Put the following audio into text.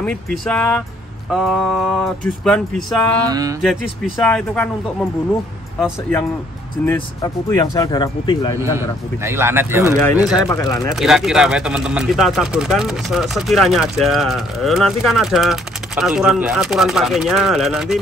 Bisa, Dursban bisa, Decis bisa, itu kan untuk membunuh yang jenis kutu yang sel darah putih lah, ini kan darah putih. Nah, ini lanet ya. Ya, ini saya pakai lanet. Kira-kira baik teman-teman. Kita taburkan sekiranya aja. Nanti kan ada aturan pakainya lah nanti.